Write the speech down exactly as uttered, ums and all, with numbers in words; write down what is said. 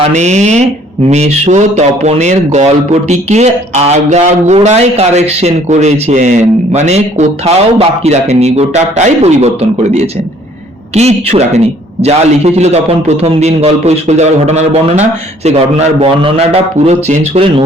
মানে মেশো তপনের গল্পটিকে আগাগোড়ায় কারেকশন করেছেন, মানে কোথাও বাকি রাখেননি, গোটাটাই পরিবর্তন করে দিয়েছেন, কিচ্ছু রাখেনি। যা লিখেছিল তপন প্রথম দিন গল্প স্কুল যাওয়ার ঘটনার বর্ণনা, সেই ঘটনার বর্ণনাটা পুরো চেঞ্জ করে।